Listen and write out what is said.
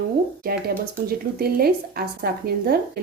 હું 4 table spoon જેટલું તેલ લઈશ. આ શાકની અંદર.